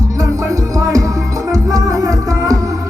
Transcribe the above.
นั่นเป็นไฟนั่นลายอาจารย์